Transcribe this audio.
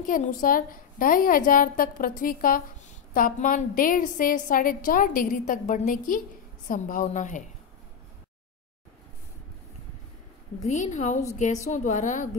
के अनुसार 2500 तक पृथ्वी का तापमान 1.5 से 4.5 डिग्री तक बढ़ने की संभावना है। ग्रीन हाउस गैसों द्वारा।